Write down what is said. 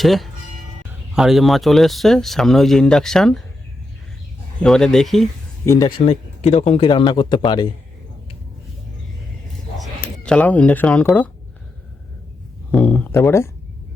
আর এই যে মা চলে এসছে, সামনে ওই যে ইন্ডাকশান। এবারে দেখি ইন্ডাকশানে কীরকম কী রান্না করতে পারে। চালাও, ইন্ডাকশান অন করো। তারপরে।